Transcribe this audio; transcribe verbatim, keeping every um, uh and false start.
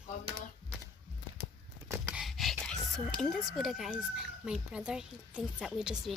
Hey guys, so in this video guys, my brother, he thinks that we're just doing